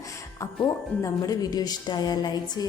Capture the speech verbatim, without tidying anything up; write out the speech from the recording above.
അപ്പോൾ നമ്മുടെ വീഡിയോ ഇഷ്ടമായാൽ ലൈക്ക് ചെയ്യുക.